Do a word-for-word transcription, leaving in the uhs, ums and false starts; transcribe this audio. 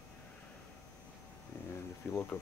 And if you look up